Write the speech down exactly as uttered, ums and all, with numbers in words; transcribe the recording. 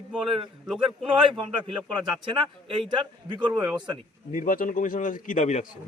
মহলের লোকের কোনোভাবেই ফর্মটা ফিল আপ করা যাচ্ছে না। এইটার বিকল্প ব্যবস্থা নেই। নির্বাচন কমিশনের কাছে কি দাবি রাখছেন?